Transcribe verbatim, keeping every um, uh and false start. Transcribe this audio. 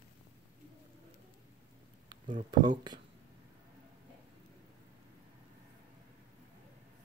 Little poke.